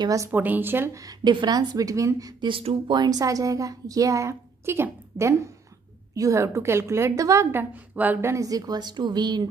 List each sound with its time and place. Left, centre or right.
0.3 s a woman's voice: right
1.2 s speech: right
2.4 s a woman's voice: right
7.5 s a woman's voice: right
8.3 s speech: right